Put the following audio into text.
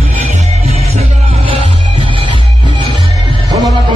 Saudara.